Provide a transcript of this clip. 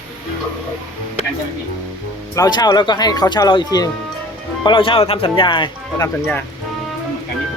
กันใช่ไหมพี่ เราเช่าแล้วก็ให้เขาเช่าเราอีกทีหนึงเพราะเราเช่าเราทำสัญญาเราทำสัญญา ก็เหมือนกันที่ผม